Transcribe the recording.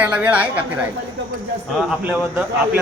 वेळ आहे का फिरायला? आपल्याबद्दल आपल्या.